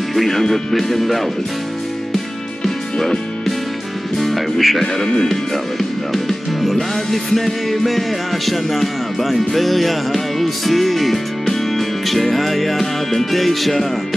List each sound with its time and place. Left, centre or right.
0.1 s music: centre
2.6 s music: centre
4.2 s music: centre
4.9 s speech: left
5.3 s music: centre